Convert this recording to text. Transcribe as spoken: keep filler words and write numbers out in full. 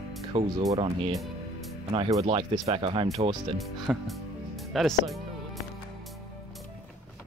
Cool Zord on here. I know who would like this back at home, Torsten. That is so cool.